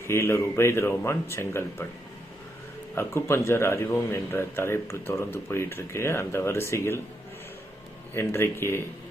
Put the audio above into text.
Healer Ubaid Rahman, Chengalpattu. Acupuncture அறிவோம் என்ற தலைப்பு தொடர்ந்து போயிட்டுருக்கு. அந்த வரிசையில் இன்றைக்கு